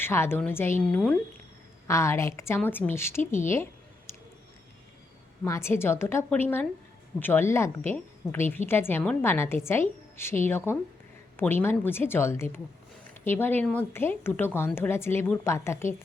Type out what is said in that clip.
স্বাদ অনুযায়ী নুন আর 1 চামচ মিষ্টি দিয়ে মাছে যতটা পরিমাণ জল লাগবে, গ্রেভিটা যেমন বানাতে চাই সেই রকম পরিমাণ বুঝে জল দেব। এবার এর মধ্যে দুটো গন্ধরাজ লেবুর পাতাকে।